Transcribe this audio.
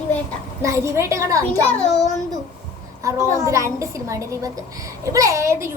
നരിവേട്ട. നരിവേട്ട കണ്ടോ? പിന്നെ റോന്തു. ആ റോന്ത് രണ്ട് സിനിമ ഉണ്ട്. ഇവക്ക് ഇവളേത്.